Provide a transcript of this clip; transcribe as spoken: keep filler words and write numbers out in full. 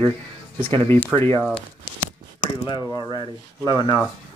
It's gonna be pretty, uh, pretty low already, low enough.